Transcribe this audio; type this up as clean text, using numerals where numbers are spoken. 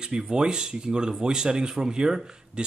Bixby Voice. You can go to the voice settings from here.